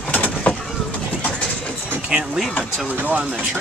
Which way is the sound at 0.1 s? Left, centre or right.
Left.